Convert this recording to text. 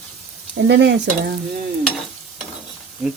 ఎండనే వేస్తాడా?